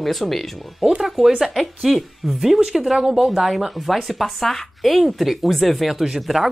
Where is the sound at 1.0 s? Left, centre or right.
Centre.